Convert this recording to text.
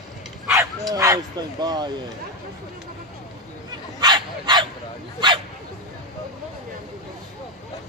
Przestań, baje.